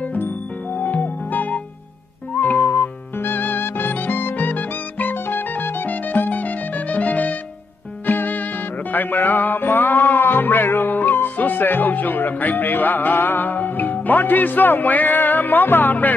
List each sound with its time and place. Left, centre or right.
0.7 s music: left